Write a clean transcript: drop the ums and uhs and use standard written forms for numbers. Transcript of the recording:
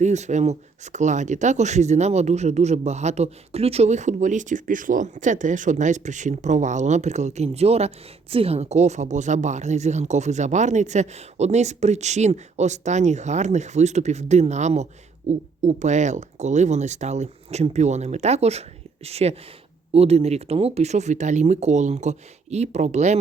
У своєму складі. Також із «Динамо» дуже-дуже багато ключових футболістів пішло. Це теж одна із причин провалу. Наприклад, Кіндзьора, Циганков або Забарний. Циганков і Забарний – це одна із причин останніх гарних виступів «Динамо» у УПЛ, коли вони стали чемпіонами. Також ще один рік тому пішов Віталій Миколенко, і проблеми.